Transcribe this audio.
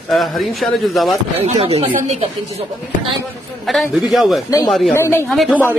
हरीम शाह ने जो इल्जामात लगाए, क्या कहेंगी? पसंद नहीं करती इन चीजों को। हटाएं, हटाएं। बीबी क्या हुआ है? क्यों मारी नहीं, नहीं, हमें क्यों मारी?